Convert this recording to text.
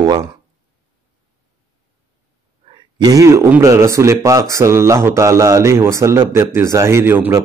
हुआ। यही उम्र रसूल पाक सल्लल्लाहु ताला अलैहि वसल्लम ने अपनी ज़ाहिरी उम्र।